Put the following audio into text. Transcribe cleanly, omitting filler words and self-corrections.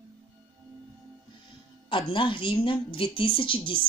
1 гривна 2010.